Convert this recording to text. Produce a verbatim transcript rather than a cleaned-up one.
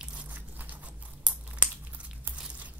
(no speech)